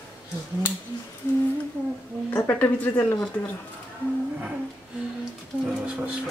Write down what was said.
ତା ପେଟ ଭିତରେ ତେଲ ଭର୍ତ୍ତି କର। ବାସ୍ ବାସ୍।